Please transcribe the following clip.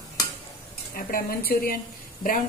આપણા Manchurian brown.